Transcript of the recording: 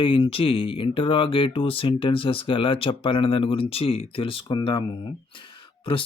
ఉపయోగించి ఇంటరాగేటివ్ సెంటెన్సెస్గా ఎలా చెప్పాలనే దాని గురించి తెలుసుకుందాము.